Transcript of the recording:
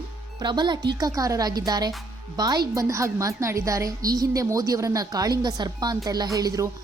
ಪ್ರಬಲ ಟೀಕಾಕಾರರಾಗಿದ್ದಾರೆ. ಬಾಯಿಗೆ ಬಂದ ಹಾಗೆ ಮಾತನಾಡಿದ್ದಾರೆ. ಈ ಹಿಂದೆ ಮೋದಿಯವರನ್ನ ಕಾಳಿಂಗ ಸರ್ಪ ಅಂತೆಲ್ಲ ಹೇಳಿದ್ರು.